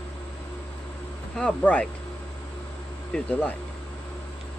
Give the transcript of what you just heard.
How bright is the light?